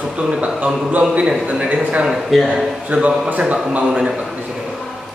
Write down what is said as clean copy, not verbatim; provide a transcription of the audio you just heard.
Struktur nih Pak, tahun kedua mungkin ya dana desa sekarang ya? Iya. Sudah berapa persen Pak pembangunannya Pak di sini Pak?